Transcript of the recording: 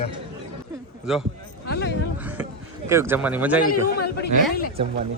જો, કેવું જમવાની મજા આવી કે જમવાની?